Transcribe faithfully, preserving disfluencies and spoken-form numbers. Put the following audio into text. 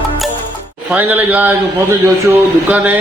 Finally guys, હું પહોંચી ગયો છું દુકાને.